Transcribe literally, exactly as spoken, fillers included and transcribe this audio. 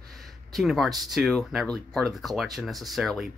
Kingdom Hearts two, not really part of the collection necessarily.